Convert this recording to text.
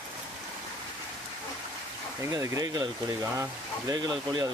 எங்கே அந்த grey colour கோழி? கிரே கலர் கோழி அது.